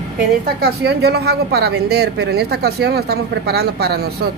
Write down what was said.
En esta ocasión yo los hago para vender, pero en esta ocasión los estamos preparando para nosotros.